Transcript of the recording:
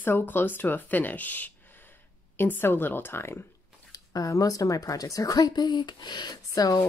So close to a finish in so little time. Most of my projects are quite big, so.